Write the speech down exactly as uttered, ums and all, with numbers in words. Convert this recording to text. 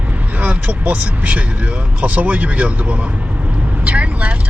Yani çok basit bir şehir ya. Kasaba gibi geldi bana. Turn left.